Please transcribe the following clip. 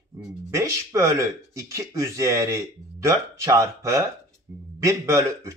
5 bölü 2 üzeri 4 çarpı 1 bölü 3.